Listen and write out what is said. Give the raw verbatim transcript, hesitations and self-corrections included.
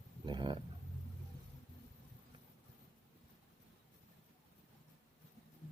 นะฮะ